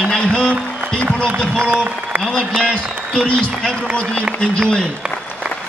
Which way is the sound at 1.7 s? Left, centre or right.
Right.